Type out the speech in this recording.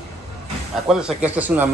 Acuérdense que esta es una